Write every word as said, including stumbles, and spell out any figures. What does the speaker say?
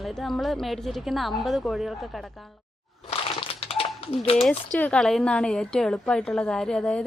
ഇത് നമ്മൾ മേടിച്ചിരിക്കുന്ന അമ്പത് കോഴികൾക്ക് കിടക്കാനുള്ള വേസ്റ്റ് കളയുന്നതാണ് ഏറ്റവും എളുപ്പമായിട്ടുള്ള കാര്യം. അതായത്.